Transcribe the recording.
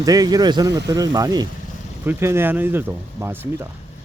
대기로에 서는 것들을 많이 불편해하는 이들도 많습니다.